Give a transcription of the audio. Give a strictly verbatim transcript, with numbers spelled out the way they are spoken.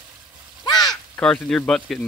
Ah! Carson, your butt's getting